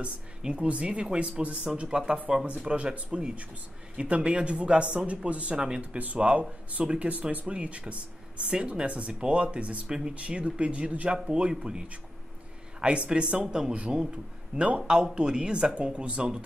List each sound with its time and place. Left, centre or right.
0.4 s speech: right
1.9 s speech: right
5.6 s speech: right
9.8 s speech: centre
10.1 s speech: right
12.8 s a man's voice: right